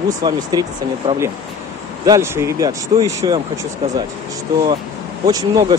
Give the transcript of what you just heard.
С вами встретиться, нет проблем. Дальше, ребят, что еще я вам хочу сказать? Что очень много